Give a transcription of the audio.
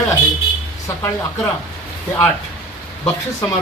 आहे सकाळी 11 ते 8 बक्षीस समारोह.